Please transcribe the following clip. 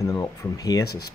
Them up from here, so